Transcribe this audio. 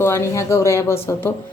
आणि ह्या गौराया बसवतो.